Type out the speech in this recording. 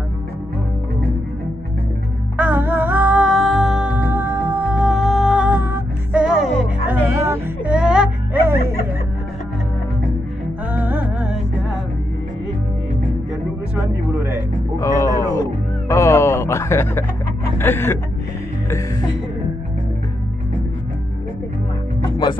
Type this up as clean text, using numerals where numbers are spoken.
Ah, eh, ah, eh, eh, ah, jaabi. Cɛ double semaine b'i bolo dɛ. O kɛlen don. Oh. Ne tɛ kuma. Kuma.